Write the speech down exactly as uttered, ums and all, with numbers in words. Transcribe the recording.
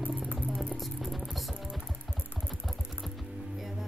But it's cool, so yeah, that.